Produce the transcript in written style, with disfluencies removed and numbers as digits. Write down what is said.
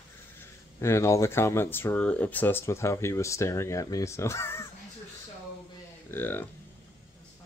And all the comments were obsessed with how he was staring at me, so. His eyes were so big. Yeah.